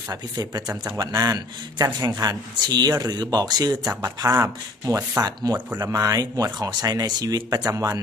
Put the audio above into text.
ษาพิเศษประจำจังหวัดน่าน การแข่งขันชี้หรือบอกชื่อจากบัตรภาพ หมวดสัตว์ หมวดผลไม้ หมวดของใช้ในชีวิตประจำวัน